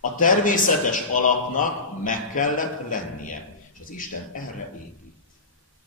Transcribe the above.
A természetes alapnak meg kellett lennie, és az Isten erre épít.